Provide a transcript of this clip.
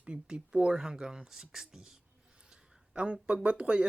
54 hanggang 60. Ang pagbato kay